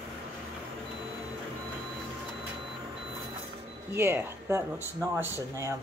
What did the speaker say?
Yeah, that looks nicer now.